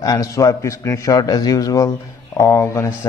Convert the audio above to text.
And swipe to screenshot as usual, all the necessary.